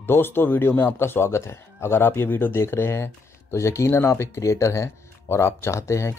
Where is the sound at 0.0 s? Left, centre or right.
Left.